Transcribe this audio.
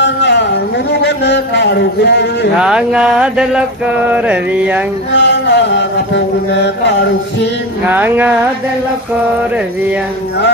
Nganga delo kore biang. Nganga delo kore biang.